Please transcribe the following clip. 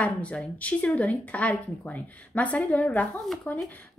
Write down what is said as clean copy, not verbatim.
می‌ذارین، چیزی رو دارین ترک می‌کنین، مسئله دارین رها می‌کنین.